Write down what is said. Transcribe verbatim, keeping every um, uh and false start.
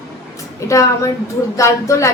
এটা আমার দুর্দান্ত লাগে।